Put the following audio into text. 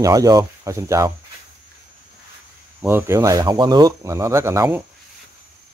Nhỏ vô. Thôi xin chào. Mưa kiểu này là không có nước mà nó rất là nóng.